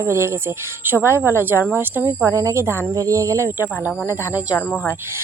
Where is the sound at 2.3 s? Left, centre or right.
Right.